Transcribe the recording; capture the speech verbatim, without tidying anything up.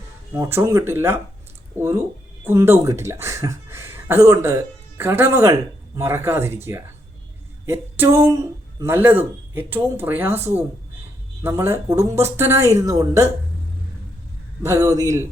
മോക്ഷവും കിട്ടില്ല, ഒരു കുന്തവും കിട്ടില്ല. അതുകൊണ്ട് കടമകൾ മറക്കാതിരിക്കുക. ഏറ്റവും നല്ലതും ഏറ്റവും പ്രയാസവും നമ്മൾ കുടുംബസ്ഥനായിരുന്നു കൊണ്ട് ഭഗവതിയിൽ.